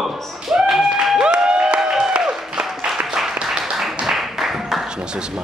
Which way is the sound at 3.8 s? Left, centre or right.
Centre.